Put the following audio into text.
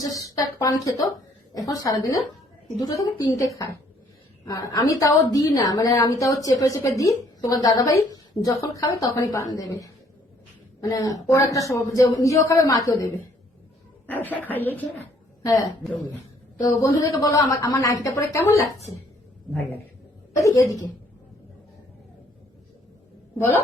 50টা পান খেত, এখন সারাদিনে দুটো থেকে তিনটে খায়। আর আমি তাও দিই না, মানে আমি তাও চেপে চেপে দিই। তোমার দাদাভাই যখন খাবে তখনই পান দেবে, মানে ওর একটা স্বভাব যে নিজেও খাবে মাকেও দেবে। আর সে খাইয়েছে না। হ্যাঁ, তো বন্ধুদেরকে বলো আমার আমার নাইটিটা পরে কেমন লাগছে? ভালো লাগে। এদিকে এদিকে বলো।